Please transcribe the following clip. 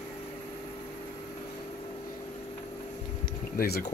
These are